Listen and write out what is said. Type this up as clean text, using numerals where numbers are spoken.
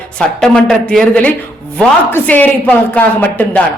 சட்டமன்ற தேர்தலில் வாக்கு சேகரிப்பதற்காக மட்டும்தான்.